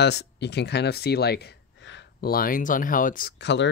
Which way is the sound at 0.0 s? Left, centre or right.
Left.